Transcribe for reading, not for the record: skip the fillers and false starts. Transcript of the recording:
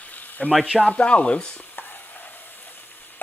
And my chopped olives.